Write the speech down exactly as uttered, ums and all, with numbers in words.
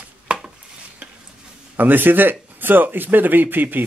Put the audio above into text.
And this is it. So it's made of E P P.